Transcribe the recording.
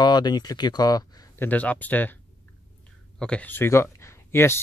Then you click your car, then there's apps there. Okay, so you got ES.